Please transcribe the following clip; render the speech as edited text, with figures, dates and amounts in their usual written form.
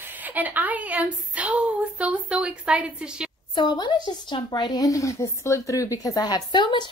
And I am so, so, so excited to share. So I want to just jump right in with this flip through because I have so much.